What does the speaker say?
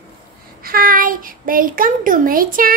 Hi, welcome to my channel.